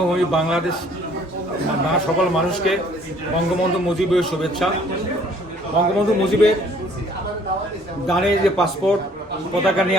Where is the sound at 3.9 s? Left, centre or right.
Centre.